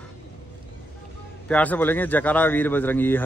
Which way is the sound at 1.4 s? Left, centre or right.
Centre.